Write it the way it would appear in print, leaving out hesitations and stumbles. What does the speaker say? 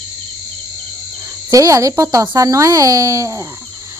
Chế giờ đi bắt tỏ xa nói.